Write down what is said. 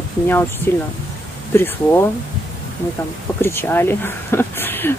Меня очень сильно трясло, мы там покричали.